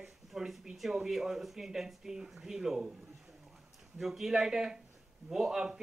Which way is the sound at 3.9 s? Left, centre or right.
Centre.